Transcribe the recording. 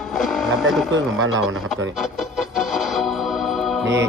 รับได้ทุกคลื่นของบ้านเรานะครับตัวนี้ นี่